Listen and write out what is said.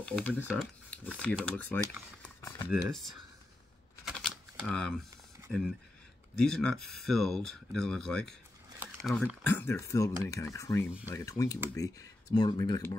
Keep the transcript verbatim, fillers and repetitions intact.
Open this up. We'll see if it looks like this. Um, and these are not filled, it doesn't look like. I don't think they're filled with any kind of cream like a Twinkie would be. It's more maybe like a more